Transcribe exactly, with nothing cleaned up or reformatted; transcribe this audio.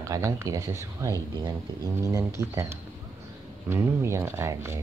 Kadang tidak sesuai dengan keinginan kita. Menu yang ada.